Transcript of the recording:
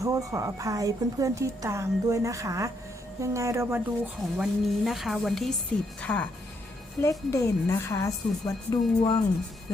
โทษขออภัยเพื่อนๆที่ตามด้วยนะคะ ยังไงเรามาดูของวันนี้นะคะ วันที่ 10 ค่ะ เลขเด่นนะคะ สูตรวัดดวง